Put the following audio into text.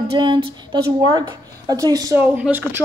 Dance. Does it work? I think so. Let's go try.